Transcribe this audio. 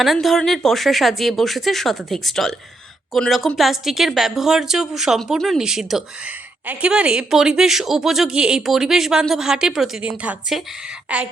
নানান ধরনের পসরা সাজিয়ে বসেছে শতাধিক স্টল। কোনো রকম প্লাস্টিকের ব্যবহার্য সম্পূর্ণ নিষিদ্ধ। একেবারে পরিবেশ উপযোগী এই পরিবেশ বান্ধব হাটে প্রতিদিন থাকছে এক।